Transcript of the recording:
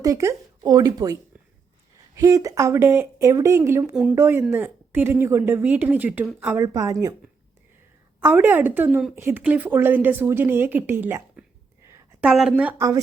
പുറത്തേക്ക് ഓടിപ്പോയി. ഹീത്ത് അവിടെ എവിടെയെങ്കിലും ഉണ്ടോ എന്ന് തിരഞ്ഞുകൊണ്ട് വീട്ടിനു ചുറ്റും അവൾ പാഞ്ഞു. അവിടെ അടുത്തൊന്നും ഹീത്ക്ലിഫ് ഉള്ളതിന്റെ സൂചനയെ കിട്ടിയില്ല. തളർന്ന്.